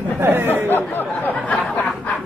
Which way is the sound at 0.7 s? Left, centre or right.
Left.